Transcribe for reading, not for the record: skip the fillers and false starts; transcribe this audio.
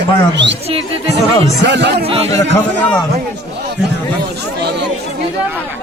Bayanlar. Mustafa abi sen böyle kameraya al abi. Videoda.